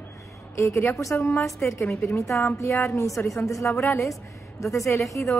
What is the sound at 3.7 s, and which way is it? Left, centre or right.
Speech, left.